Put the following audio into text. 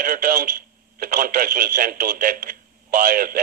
Better terms, the contracts will send to that buyers.